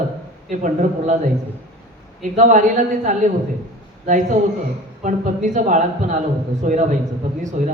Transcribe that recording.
ते पंढरपूरला जायचे. एकदा वारीला ते चालले होते, जायचं होतं, पण पत्नीचं बाळंतपण आलं होतं, सोयराबाईचं, पत्नी सोयरा.